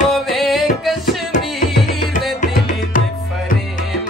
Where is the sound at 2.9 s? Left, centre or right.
Left.